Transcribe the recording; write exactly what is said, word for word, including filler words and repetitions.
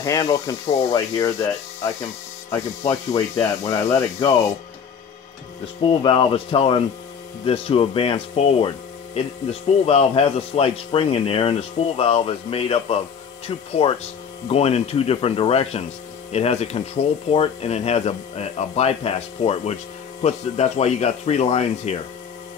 Handle control right here that I can I can fluctuate that. When I let it go, the spool valve is telling this to advance forward. It, the spool valve has a slight spring in there, and the spool valve is made up of two ports going in two different directions. It has a control port and it has a, a bypass port, which puts, that's why you got three lines here.